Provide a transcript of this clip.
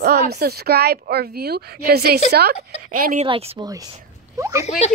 subscribe or view because they suck, and he likes boys. If we